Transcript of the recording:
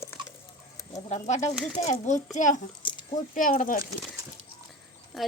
ఎప్పుడన్నా పడ్డప్పుడు చూస్తే బొచ్చే కొట్టే ఉండదు వాటికి.